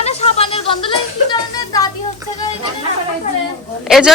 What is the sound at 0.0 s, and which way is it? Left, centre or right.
Music, centre.